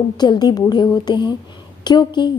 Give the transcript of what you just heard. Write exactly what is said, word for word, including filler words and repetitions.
जल्दी बूढ़े होते हैं, क्योंकि।